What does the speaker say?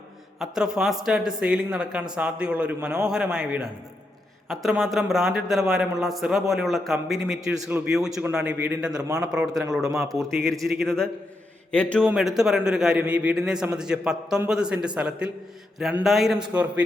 അത്ര ഫാസ്റ്റായിട്ട് സെയിലിംഗ് നടക്കാൻ സാധ്യതയുള്ള ഒരു മനോഹരമായ വീടാണിത്. അത്രമാത്രം ബ്രാൻഡഡ് നിലവാരമുള്ള സിറ പോലെയുള്ള കമ്പനി മെറ്റീരിയൽസുകൾ ഉപയോഗിച്ചുകൊണ്ടാണ് ഈ വീടിന്റെ നിർമ്മാണ പ്രവർത്തനങ്ങൾ ഉടമ പൂർത്തീകരിച്ചിരിക്കുന്നത്. ഏറ്റവും എടുത്തു പറയേണ്ട ഒരു കാര്യം, ഈ വീടിനെ സംബന്ധിച്ച് 19 സെൻറ്റ് സ്ഥലത്തിൽ 2000 സ്ക്വയർ ഫീറ്റ്.